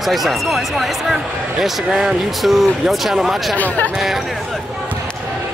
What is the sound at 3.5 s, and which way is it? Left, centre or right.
Speech, left.